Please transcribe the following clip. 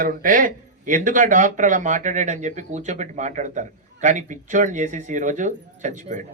ఉంటే ఎందుకు ఆ డాక్టర్ అలా మాట్లాడాడు అని చెప్పి కూర్చోబెట్టి మాట్లాడతారు. కానీ పిచ్చోడిని చేసేసి ఈ రోజు చచ్చిపోయాడు.